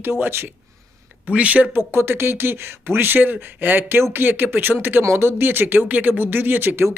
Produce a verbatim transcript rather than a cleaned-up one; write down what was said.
কেউ আছে? পুলিশের পক্ষ থেকেই কি, পুলিশের কেউ কি একে পেছন থেকে মদত দিয়েছে? কেউ কি একে বুদ্ধি দিয়েছে? কেউ?